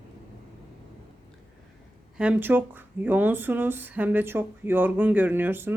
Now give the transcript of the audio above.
Hem çok yoğunsunuz hem de çok yorgun görünüyorsunuz.